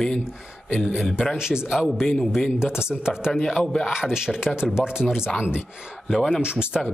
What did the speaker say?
وبين ال branches، أو بينه وبين data center تانية، أو بقى أحد الشركات ال partners عندي. لو أنا مش مستخدم.